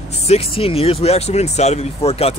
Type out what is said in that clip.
16 years. We actually went inside of it before it got